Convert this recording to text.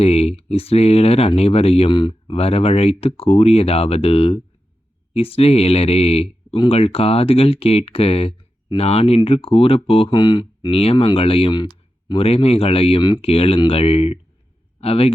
இஸ்ரயேலர் அனைவரையும் வரவழைத்துக் கூறியதாவது: இஸ்ரயேலரே, உங்கள் காதுகள் கேட்க நான் இன்று கூறப்போகும் நியமங்களையும் முறைமைகளையும் கேளுங்கள். அவைகள்.